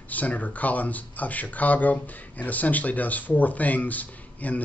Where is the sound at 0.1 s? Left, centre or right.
Left.